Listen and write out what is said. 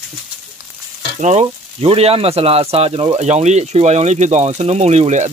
ကျွန်တော်တို့ယိုးဒယားမဆလာအစားကျွန်တော်တို့အယောင်လေးရွှေဝါရောင်လေးဖြစ်သွားအောင်စနုံမုံလေးကိုလည်း